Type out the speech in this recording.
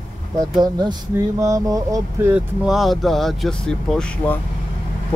Pa da ne snimamo opet mlada, đe si pošla.